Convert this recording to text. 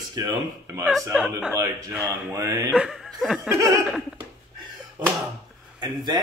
Kim, am I sounding like John Wayne? And then.